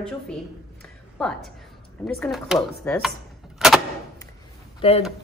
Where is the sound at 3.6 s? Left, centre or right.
Centre.